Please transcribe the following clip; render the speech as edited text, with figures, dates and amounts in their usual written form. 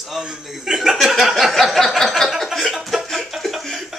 All them niggas.